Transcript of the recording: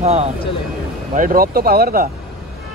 हाँ भाई, ड्रॉप तो पावर था।